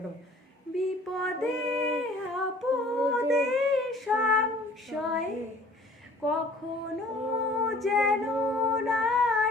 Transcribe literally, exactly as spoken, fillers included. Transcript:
বিপদে আপদে সংশয়ে কখনো যেন না।